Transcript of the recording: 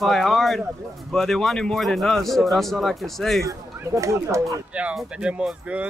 Fight hard, but they wanted more than us, so that's all I can say. Yeah, the game was good.